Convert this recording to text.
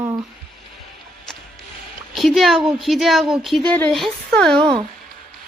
기대하고 기대하고 기대를 했어요.